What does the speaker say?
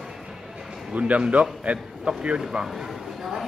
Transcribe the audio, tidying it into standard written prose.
Gundam Dog at Tokyo, Jepang.